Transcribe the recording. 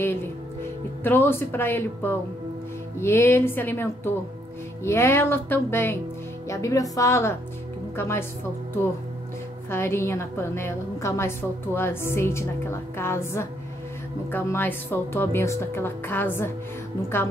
Ele e trouxe para ele o pão. E ele se alimentou. E ela também. E a Bíblia fala que nunca mais faltou farinha na panela, nunca mais faltou azeite naquela casa, nunca mais faltou a bênção daquela casa, nunca